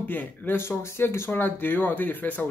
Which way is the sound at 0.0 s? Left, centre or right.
Left.